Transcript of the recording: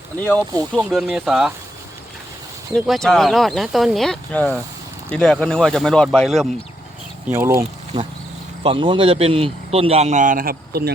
อันนี้เอามาปลูกช่วงเดือนเมษา นึกว่าจะไม่รอดนะต้นเนี้ย เออทีแรกก็นึกว่าจะไม่รอดใบเริ่ม เหี่ยวลงนะ ฝั่งนู้นก็จะเป็นต้นยางนานะครับต้นยาง